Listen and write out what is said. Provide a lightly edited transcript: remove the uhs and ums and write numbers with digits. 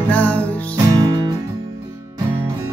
Knows.